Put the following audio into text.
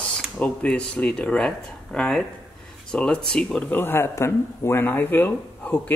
Obviously the red, right? So let's see what will happen when I will hook